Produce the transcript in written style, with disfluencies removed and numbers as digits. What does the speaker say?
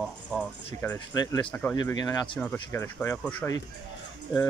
a sikeres, lesznek a jövő generációnak a sikeres kajakosai.